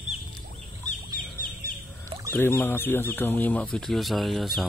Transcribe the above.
Terima kasih yang sudah menyimak video saya.